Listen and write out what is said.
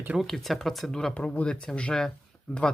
Років. Ця процедура проводиться вже.